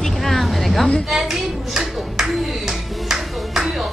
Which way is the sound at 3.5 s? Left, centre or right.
Centre.